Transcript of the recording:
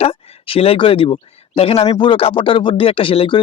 একটা সেলাই করে দিব। দেখেন আমি পুরো কাপড়টার উপর দিয়ে একটা সেলাই করে।